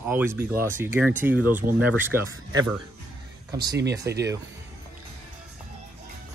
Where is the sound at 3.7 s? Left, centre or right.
Centre.